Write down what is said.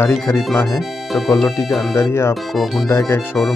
गाड़ी खरीदना है तो गलौटी के अंदर ही आपको हुंडई का एक शोरूम।